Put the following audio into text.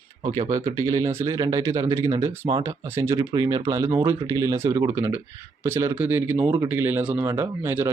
Okay, അപ്പോൾ critical ഇൽനെസ്സിൽ രണ്ടായിട്ട് തരംതിരിക്കുന്നുണ്ട്. Smart century premier പ്ലാനിൽ 100 ക്രിട്ടിക്കൽ ഇൽനെസ് ഇവർ കൊടുക്കുന്നുണ്ട്. ഇപ്പോൾ ചിലർക്ക് ഇത് എനിക്ക് 100 ക്രിട്ടിക്കൽ ഇൽനെസ് ഒന്നും വേണ്ട, മേജർ.